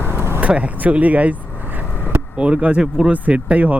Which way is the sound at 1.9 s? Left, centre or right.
Left.